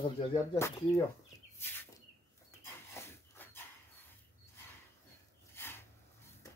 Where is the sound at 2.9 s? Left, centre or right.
Centre.